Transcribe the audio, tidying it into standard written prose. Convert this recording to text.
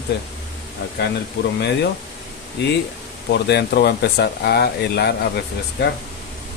Acá en el puro medio, y por dentro va a empezar a helar, a refrescar.